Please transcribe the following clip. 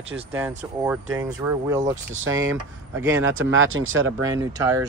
Dents or dings. Rear wheel looks the same. Again, that's a matching set of brand new tires.